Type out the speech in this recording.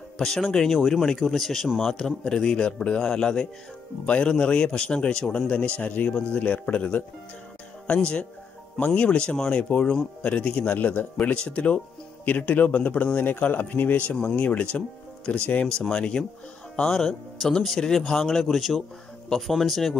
ഭക്ഷണം കഴിഞ്ഞ് 1 മണിക്കൂറിന് ശേഷം മാത്രം രതിയിൽ ഏർപ്പെടുക. അല്ലാതെ വയറ് നിറയെ ഭക്ഷണം കഴിച്ച ഉടൻ തന്നെ ശാരീരിക ബന്ധത്തിൽ ഏർപ്പെടരുത്. 5, മങ്ങിയ വെളിച്ചമാണ് എപ്പോഴും രതിക്ക് നല്ലത്. വെളിച്ചത്തിലോ ഇരുട്ടിലോ ബന്ധപ്പെടുന്നതിനേക്കാൾ അഭിനിവേശം മങ്ങിയ വെളിച്ചം തീർച്ചയായും സമ്മാനിക്കും. 6, സ്വന്തം ശരീരഭാഗങ്ങളെക്കുറിച്ചോ പെർഫോമൻസിനെ